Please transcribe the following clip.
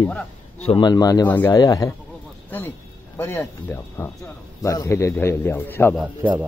सुमन माँ ने मंगाया है। चलिए बढ़िया। ले आओ, हाँ बस धीरे धीरे ले आओ, शाबाश शाबाश।